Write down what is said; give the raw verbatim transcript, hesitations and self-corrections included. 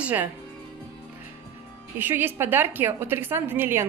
Еще есть подарки от Александра Даниленко.